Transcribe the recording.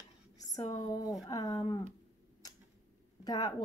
So that